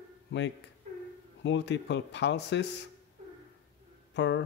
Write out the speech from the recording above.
Make multiple pulses per